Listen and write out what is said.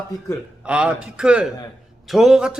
피클. 아, 피클. 네. 저 같은.